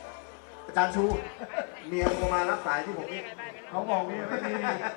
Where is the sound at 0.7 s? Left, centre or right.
Centre.